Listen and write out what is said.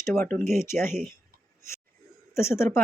वाटून घ्यायची आहे. तसं तर.